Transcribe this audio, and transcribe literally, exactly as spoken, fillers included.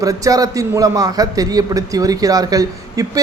பிரச்சாரத்தின் மூலமாக தெரியப்படுத்தி வருகிறார்கள். இப்போ.